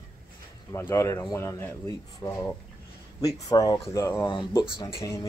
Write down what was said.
My daughter done went on that leapfrog, because the books done came.